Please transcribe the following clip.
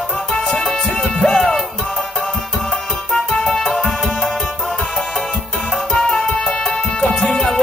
กับทีมงาน